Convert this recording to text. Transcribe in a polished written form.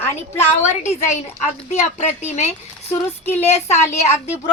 आणि flower design अगदी अप्रतिम आहे. सुरुस्की लेस आली अगदी.